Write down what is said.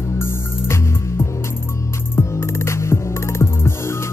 (no speech)